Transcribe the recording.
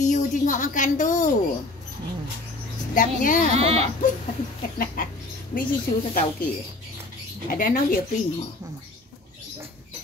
You tengok makan tu. Sedapnya. Apa? Mi susu tak tahu ke. Ada nang dia ping.